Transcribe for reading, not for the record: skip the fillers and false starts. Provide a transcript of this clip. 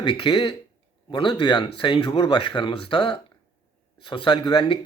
Tabii ki bunu duyan Sayın Cumhurbaşkanımız da Sosyal Güvenlik